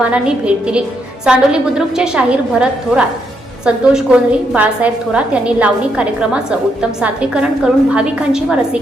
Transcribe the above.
विद्वानांनी भेट दिली. चांडोली बुद्रुकचे शाहीर भरत थोरात, संतोष गोंधळी, बाळासाहेब थोरात यांनी लावणी कार्यक्रमाचं उत्तम सादरीकरण करून भाविकांची व रसिक.